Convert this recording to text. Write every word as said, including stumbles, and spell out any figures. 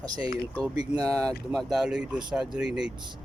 Kasi yung tubig na dumadaloy doon sa drainage.